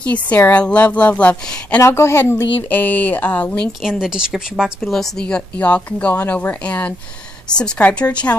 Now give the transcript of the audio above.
You, Sarah. Love, love, love. And I'll go ahead and leave a link in the description box below so that y'all can go on over and subscribe to her channel.